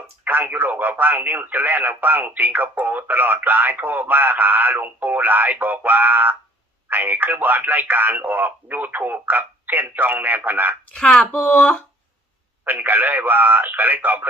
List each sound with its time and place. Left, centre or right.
0.4 s speech: right
10.9 s speech: centre
12.6 s speech: right